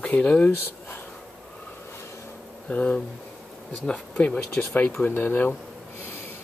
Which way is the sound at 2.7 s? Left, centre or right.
Left.